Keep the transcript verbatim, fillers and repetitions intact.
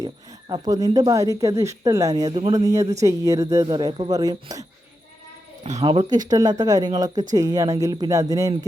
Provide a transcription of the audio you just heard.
അപ്പോൾ നിന്റെ ഭാര്യയ്ക്ക് അത് ഇഷ്ടമല്ല നീ, അതുകൊണ്ട് നീ അത് ചെയ്യരുത് എന്ന് പറയും. അപ്പോൾ പറയും, അവൾക്ക് ഇഷ്ടമില്ലാത്ത കാര്യങ്ങളൊക്കെ ചെയ്യുകയാണെങ്കിൽ പിന്നെ അതിനെ എനിക്ക്.